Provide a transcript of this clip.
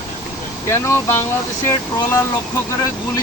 কেন বাংলাদেশের ট্রলার লক্ষ্য করে গুলি?